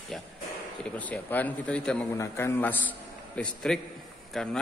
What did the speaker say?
Ya, jadi persiapan kita tidak menggunakan las listrik karena